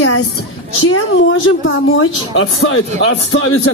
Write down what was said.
Часть. Чем можем помочь? Отставить! Отставить!